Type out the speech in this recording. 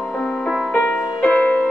(no speech)